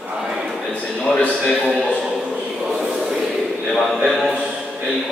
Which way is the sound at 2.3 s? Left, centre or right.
Centre.